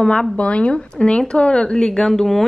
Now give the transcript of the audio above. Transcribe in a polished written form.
Tomar banho. Nem tô ligando muito.